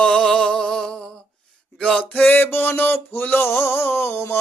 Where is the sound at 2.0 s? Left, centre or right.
Left.